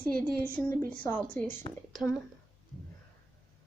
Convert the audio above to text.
7 yaşında, birisi 6 yaşında. Tamam.